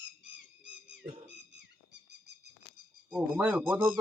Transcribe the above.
Ua kuv maj pov thauj.